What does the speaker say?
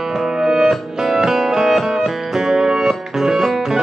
(no speech)